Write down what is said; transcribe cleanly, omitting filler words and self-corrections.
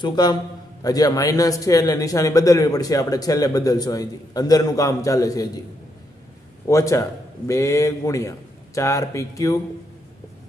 શું કામ? હજી આ માઇનસ છે એટલે નિશાની બદલવી પડશે, આપણે છેલ્લે બદલશું. અહીંથી અંદરનું કામ ચાલે છે હજી. ઓછા 2 ગુણ્યા 4 PQ.